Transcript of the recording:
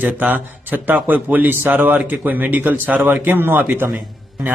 હતા, છતાં કોઈ પોલીસ સારવાર કે કોઈ મેડિકલ સારવાર કેમ ન આપી તમે? અને